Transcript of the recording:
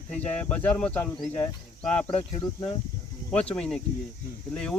થઈ જાય, બજારમાં ચાલુ થઈ જાય, પણ આપણે ખેડૂતને 5 મહિને કહીએ એટલે એવું.